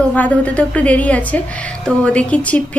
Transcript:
তো ভাত হতে তো একটু দেরি আছে, তো দেখি ছিপ।